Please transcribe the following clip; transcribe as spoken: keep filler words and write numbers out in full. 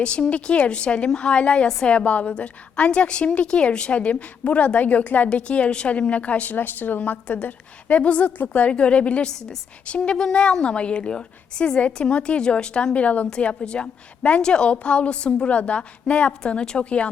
Şimdiki Yeruşalim hala yasaya bağlıdır. Ancak şimdiki Yeruşalim burada göklerdeki Yeruşalim'le karşılaştırılmaktadır. Ve bu zıtlıkları görebilirsiniz. Şimdi bu ne anlama geliyor? Size Timothy George'dan bir alıntı yapacağım. Bence o Pavlus'un burada ne yaptığını çok iyi